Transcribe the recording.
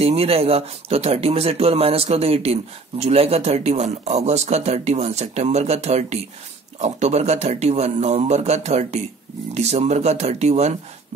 Same ही रहेगा। तो 30 में से 12 माइनस कर दो 18, जुलाई का 31, अगस्त का 31, सितंबर का 30, अक्टूबर का 31, नवंबर का 30, दिसंबर का 31,